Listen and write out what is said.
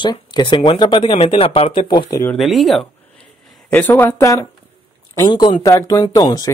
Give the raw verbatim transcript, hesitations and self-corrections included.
Que se encuentra prácticamente en la parte posterior del hígado. Eso va a estar en contacto entonces.